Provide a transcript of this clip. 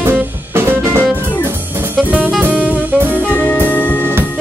(no speech)